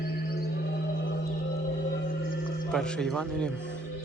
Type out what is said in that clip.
Перше Євангеліє.